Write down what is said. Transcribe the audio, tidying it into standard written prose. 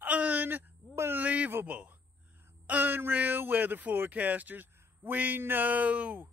Unbelievable. Unreal weather forecasters. We know.